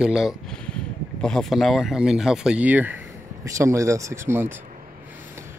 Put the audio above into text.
About half an hour, I mean half a year or something like that, 6 months.